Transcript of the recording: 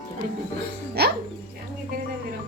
ஆ?